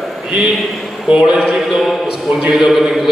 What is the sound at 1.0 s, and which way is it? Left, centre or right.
Speech, right.